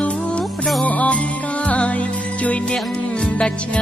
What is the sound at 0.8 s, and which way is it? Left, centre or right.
Music, left.